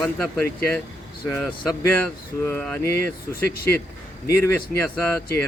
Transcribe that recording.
सर्वांचा परिचय सभ्य आणि सुशिक्षित, निर्व्यसनी असा चेहरा.